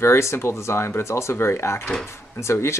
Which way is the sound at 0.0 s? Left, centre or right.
Left.